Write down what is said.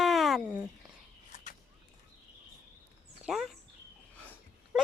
าน จ้า